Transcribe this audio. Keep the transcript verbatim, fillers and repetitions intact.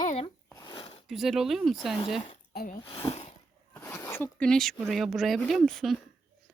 Güzel oluyor mu sence? Evet. Çok güneş vuruyor buraya, biliyor musun?